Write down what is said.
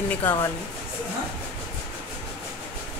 ఎన్ని కావాలి?